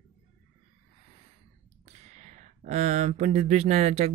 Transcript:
Pandit Brij Narayan.